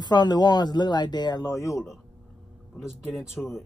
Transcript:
From New Orleans, look like they at Loyola. But let's get into it.